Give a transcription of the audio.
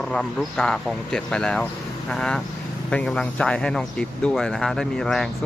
ลำลูกกาคลอง7ไปแล้วนะฮะเป็นกำลังใจให้น้องกิฟด้วยนะฮะได้มีแรง